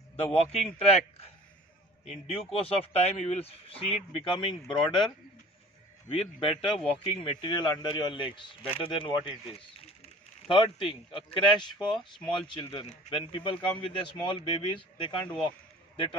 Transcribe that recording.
The walking track, in due course of time, you will see it becoming broader with better walking material under your legs, better than what it is. Third thing, a creche for small children. When people come with their small babies, they can't walk. They try.